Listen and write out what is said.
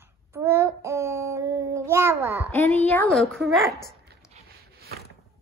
Blue and yellow. And yellow, correct.